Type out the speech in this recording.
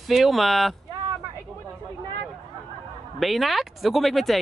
Filmen. Ja, maar ik moet natuurlijk naakt. Ben je naakt? Dan kom ik meteen.